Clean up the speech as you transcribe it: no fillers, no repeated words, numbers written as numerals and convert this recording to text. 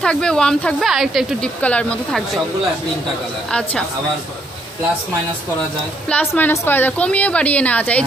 থাকবে, ওয়ার্ম থাকবে, আর একটা একটু ডিপ কালার মতো থাকবে। সবগুলো তিনটা কালার। আচ্ছা, আবার প্লাস মাইনাস করা যায়, প্লাস মাইনাস করা যায়, কমিয়ে বাড়িয়ে নেওয়া যায়। এই।